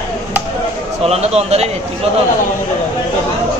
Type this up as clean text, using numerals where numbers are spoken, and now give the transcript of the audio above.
চলার না তো অন্ধারে ঠিক মতো।